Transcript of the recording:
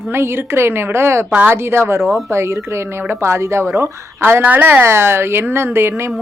இருக்கிற எண்ணெயை விட பாதி தான் வரும். இப்போ இருக்கிற எண்ணெயை விட பாதி தான் வரும். அதனால் எண்ணெய் இந்த எண்ணெய்.